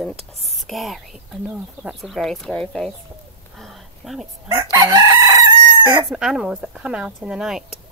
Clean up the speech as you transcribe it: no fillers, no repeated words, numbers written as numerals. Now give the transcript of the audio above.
Scary enough. That's a very scary face. Now it's night time. We have some animals that come out in the night.